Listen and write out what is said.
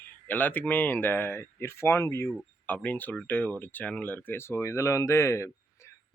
எல்லாத்துக்குமே இந்த இர்ஃபான் வியூ அப்படின்னு சொல்லிட்டு ஒரு சேனல் இருக்குது. ஸோ இதில் வந்து.